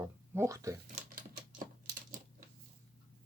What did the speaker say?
Ух ти.